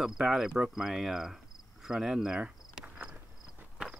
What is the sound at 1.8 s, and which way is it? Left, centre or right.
Cricket, centre.